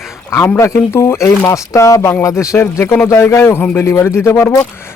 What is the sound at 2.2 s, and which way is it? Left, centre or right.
Speech, left.